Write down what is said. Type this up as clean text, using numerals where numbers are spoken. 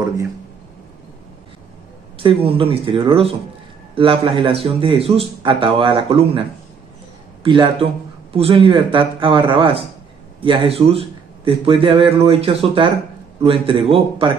Segundo misterio doloroso, la flagelación de Jesús atado a la columna. Pilato puso en libertad a Barrabás y a Jesús, después de haberlo hecho azotar, lo entregó para